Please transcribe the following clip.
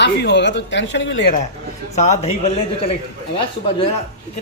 काफी होगा तो टेंशन क्यों ले रहा है? साथ दही बल्ले जो चले। अब सुबह जो है ना।